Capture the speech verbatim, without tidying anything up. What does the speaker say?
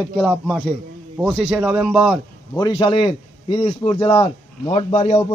Club মাঠে। পঁচিশে November বরিশালের পিরোজপুর জেলার মঠবাড়িয়া।